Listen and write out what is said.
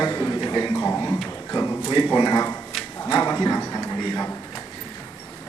ก็คือจะเป็นของเขื่อนภูมิพลนะครับณวันที่สุพรรณบุรีครับ